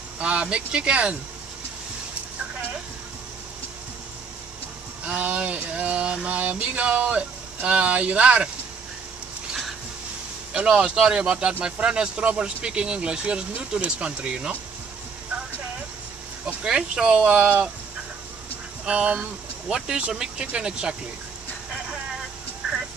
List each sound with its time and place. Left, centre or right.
0.2 s speech: centre
5.0 s speech: right
10.5 s speech: centre
16.6 s speech: centre
18.9 s speech: centre